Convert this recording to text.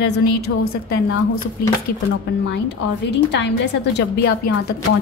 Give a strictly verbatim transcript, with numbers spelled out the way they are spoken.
Resonate हो, हो सकता है ना हो, so please keep an open mind. और रीडिंग टाइमलेस है तो जब भी आप यहाँ तक पहुँच।